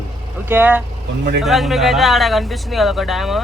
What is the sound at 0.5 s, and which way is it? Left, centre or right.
Speech, centre.